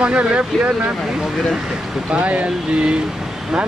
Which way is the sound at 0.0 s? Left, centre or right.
Right.